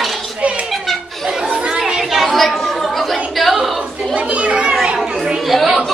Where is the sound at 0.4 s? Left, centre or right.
Right.